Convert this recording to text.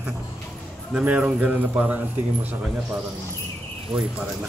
Na merong gano'n na parang ang tingin mo sa kanya parang, uy, parang.